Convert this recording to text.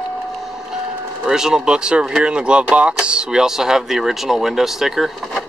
Original books are over here in the glove box. We also have the original window sticker.